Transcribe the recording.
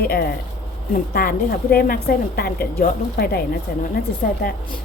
น้ำตาลด้วยค่ะ ผู้ใดมักใส่น้ำตาลก็เหยาะลงไปได้นะจ๊ะเนาะ น่าจะใส่แต่